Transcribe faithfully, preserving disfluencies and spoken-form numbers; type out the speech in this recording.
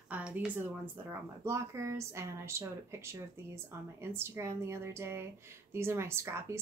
Uh, these are the ones that are on my blockers, and I showed a picture of these on my Instagram the other day. These are my Scrappy.